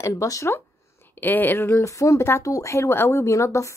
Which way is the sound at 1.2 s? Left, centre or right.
Left.